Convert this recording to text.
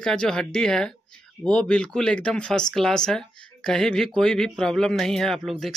का जो हड्डी है वो बिल्कुल एकदम फर्स्ट क्लास है, कहीं भी कोई भी प्रॉब्लम नहीं है। आप लोग देख।